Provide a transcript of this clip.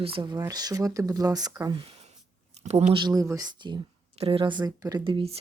Завершувати, будь ласка, по можливості три рази передивіться.